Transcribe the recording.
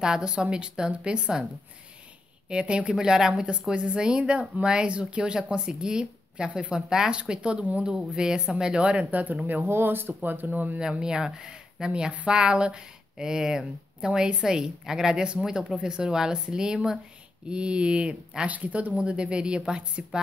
Só meditando, pensando. Tenho que melhorar muitas coisas ainda, mas o que eu já consegui já foi fantástico e todo mundo vê essa melhora, tanto no meu rosto quanto na minha fala. Então é isso aí. Agradeço muito ao professor Wallace Lima e acho que todo mundo deveria participar.